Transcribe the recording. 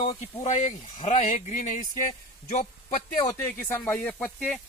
कि पूरा एक हरा है, ग्रीन है। इसके जो पत्ते होते हैं किसान भाई, ये पत्ते।